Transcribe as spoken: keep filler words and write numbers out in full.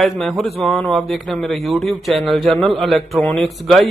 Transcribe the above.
मैं हूं रिजवान और आप देख रहे हैं मेरा YouTube channel general electronics. Guys.